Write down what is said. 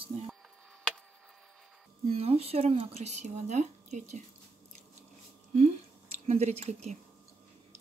Но все равно красиво, да, дети? Смотрите, какие.